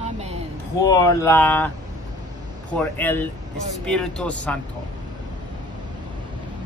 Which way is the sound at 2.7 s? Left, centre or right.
Centre.